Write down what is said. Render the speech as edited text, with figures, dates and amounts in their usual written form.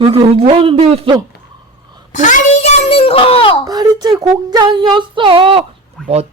여기 뭐 하는 데였어? 파리 잡는 거. 파리채 공장이었어.